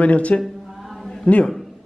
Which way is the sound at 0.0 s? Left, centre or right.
Left.